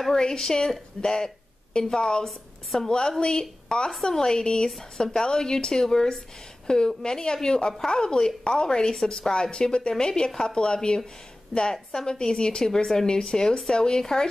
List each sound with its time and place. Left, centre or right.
0.1 s a woman's voice: centre
2.2 s a woman's voice: centre
2.9 s a woman's voice: centre
4.6 s a woman's voice: centre
11.7 s speech: centre